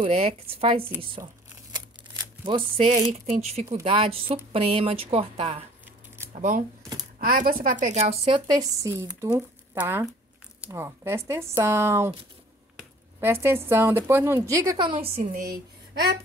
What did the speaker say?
Durex faz isso, ó. Você aí que tem dificuldade suprema de cortar, tá bom? Aí você vai pegar o seu tecido, tá? Ó, presta atenção. Presta atenção, depois não diga que eu não ensinei. É.